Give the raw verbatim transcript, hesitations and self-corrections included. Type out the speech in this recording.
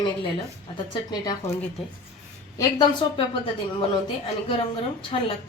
निघलेलं. आता चटणी टाकून घेते. एकदम सोप्या पद्धतीने बनवते आणि गरम गरम छान लागते.